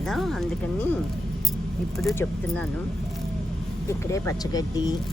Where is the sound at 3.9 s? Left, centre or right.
Centre.